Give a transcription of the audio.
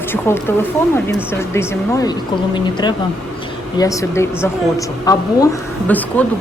Чехол телефону, він завжди зі мною, і коли мені треба, я сюди заходжу. Або без коду.